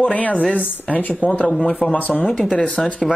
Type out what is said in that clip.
Porém, às vezes a gente encontra alguma informação muito interessante que vai